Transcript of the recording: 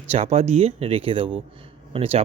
চাপা দিয়ে রেখে দেবো, মানে।